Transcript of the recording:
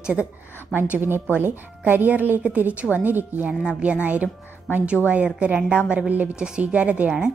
മഞ്ജുവിനെ പോലെ കരിയറിലേക്ക് തിരിച്ചു വന്നിരിക്കുകയാണ് നവ്യ നായരും. മഞ്ജു വാര്യർക്ക് രണ്ടാം വരവിൽ ലഭിച്ച സ്വീകാര്യതയാണ്.